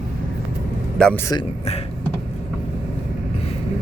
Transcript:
ดำซึ่ง